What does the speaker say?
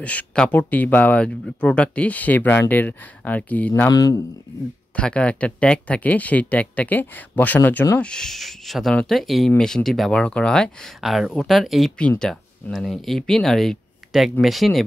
কাপড়টি বা প্রোডাক্টটি সেই ব্র্যান্ডের আর কি নাম থাকা একটা ট্যাগ থাকে, সেই ট্যাগটাকে বসানোর জন্য সাধারণত এই মেশিনটি ব্যবহার করা হয়। আর ওটার এই পিনটা, মানে এই পিন আর এই ট্যাগ মেশিন।